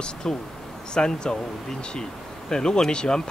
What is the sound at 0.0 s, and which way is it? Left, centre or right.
Speech, centre.